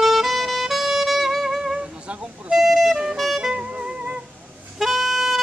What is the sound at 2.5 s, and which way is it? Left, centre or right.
Music, centre.